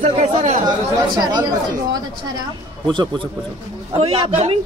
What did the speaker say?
कैसा रहा? अच्छा, रिहर्सल बहुत अच्छा रहा। पूछो पूछो पूछो। कोई अपकमिंग।